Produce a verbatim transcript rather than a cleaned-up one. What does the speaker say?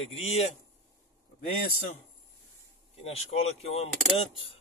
Alegria, a bênção, aqui na escola que eu amo tanto.